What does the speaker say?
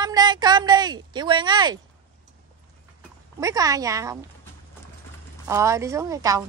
Cơm đi, cơm đi chị Quyền ơi. Không biết có ai nhà không? Rồi đi xuống cái cầu.